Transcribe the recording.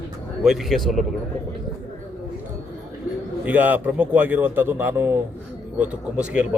ವೈದ್ಯಕೀಯ ಸೌಲಭ್ಯಗಳು ಕೂಡ ಕೊಟ್ಟಿದ್ದಾರೆ. ಈಗ ಪ್ರಮುಖವಾಗಿರುವಂಥದ್ದು, ನಾನು ಇವತ್ತು ಕುಂಬಸ್ಗಿಯಲ್ಲಿ.